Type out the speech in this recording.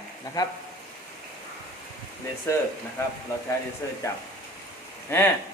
นะครับ เลเซอร์นะครับ เราใช้เลเซอร์จับ